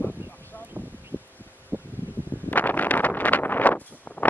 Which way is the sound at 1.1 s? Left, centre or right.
Left.